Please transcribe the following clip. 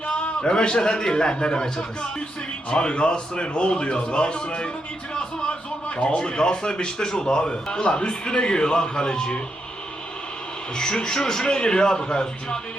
Röveşata değil lan, ne röveşatası. Abi Galatasaray ne oldu ya? Galatasaray dağıldı. Galatasaray Beşiktaş oldu abi. Ulan üstüne geliyor lan kaleci. Şuraya geliyor abi kaleci.